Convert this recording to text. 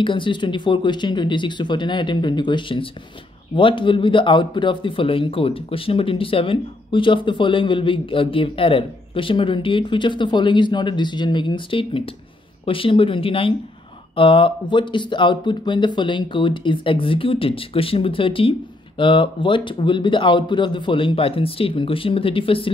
Consists 24 questions, 26 to 49, attempt 20 questions. What will be the output of the following code? Question number 27, which of the following will be give error? Question number 28, which of the following is not a decision making statement? Question number 29, what is the output when the following code is executed? Question number 30, what will be the output of the following Python statement? Question number 31,